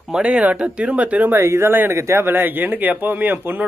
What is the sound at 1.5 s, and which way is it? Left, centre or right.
Speech, right.